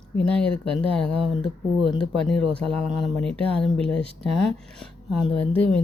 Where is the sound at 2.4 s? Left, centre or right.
Right.